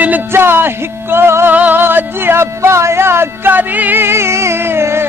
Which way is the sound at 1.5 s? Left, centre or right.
Right.